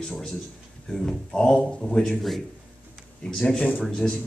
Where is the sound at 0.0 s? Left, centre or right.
Centre.